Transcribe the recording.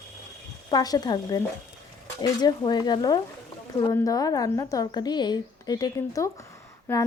পাশে থাকবেন। এই যে হয়ে গেল ফোড়ন দেওয়া রান্না তরকারি। এটা কিন্তু।